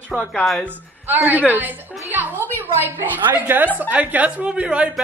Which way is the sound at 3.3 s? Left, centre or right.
Right.